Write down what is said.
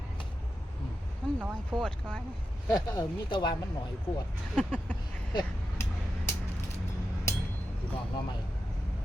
มันน้อยโพดก็ว่า เออมีแต่ว่ามันหน่อยโพด พี่น้องหน่อไม้